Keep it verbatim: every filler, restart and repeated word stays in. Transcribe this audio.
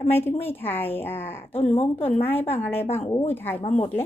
ทำไมถึงไม่ถ่ายอ่าต้นมงต้นไม้บ้างอะไรบ้างโอ้ยถ่ายมาหมดแล้ว